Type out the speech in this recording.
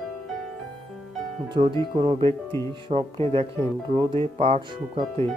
যদি কোনো ব্যক্তি স্বপ্নে দেখেন রোদে পাট শুকাতে।